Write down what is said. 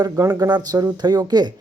ગણગણાટ શરૂ થયો કે.